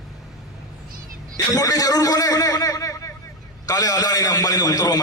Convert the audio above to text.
એરપોર્ટની જરૂર કોને? કાલે અદાણીને અંબાણીને ઉતરવા.